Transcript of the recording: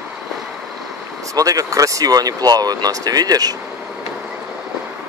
Смотри, как красиво они плавают, Настя, видишь?